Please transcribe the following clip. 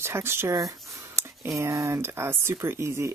Texture and super easy.